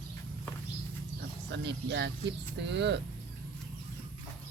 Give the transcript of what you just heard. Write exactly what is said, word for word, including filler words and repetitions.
หลับสนิทอย่าคิดซื้อ